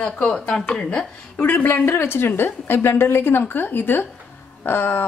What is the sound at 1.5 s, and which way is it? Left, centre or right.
A woman's voice, left.